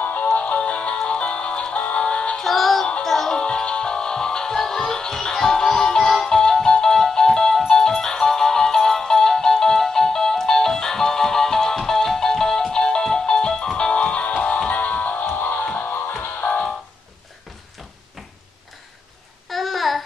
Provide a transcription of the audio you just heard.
Mama.